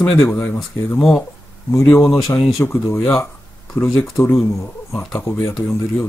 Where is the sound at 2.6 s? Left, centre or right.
Left.